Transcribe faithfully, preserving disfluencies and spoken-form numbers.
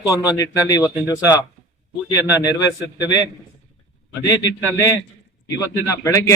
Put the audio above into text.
ಅನ್ನೋ ನಿಟ್ಟಿನಲ್ಲಿ ಇವತ್ತಿನ ದಿವಸ ಪೂಜೆಯನ್ನ ನೆರವೇರಿಸುತ್ತೇವೆ. ಅದೇ ನಿಟ್ಟಿನಲ್ಲಿ ಇವತ್ತಿನ ಬೆಳಗ್ಗೆ.